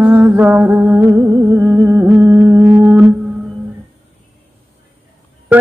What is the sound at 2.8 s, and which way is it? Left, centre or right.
Music, right.